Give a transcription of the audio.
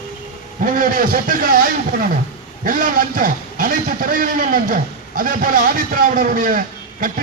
இவங்களுடைய சொத்துக்களை ஆய்வு பண்ணணும். எல்லாம் லஞ்சம், அனைத்து துறைகளிலும் லஞ்சம். அதே போல ஆதித்திராவிடருடைய.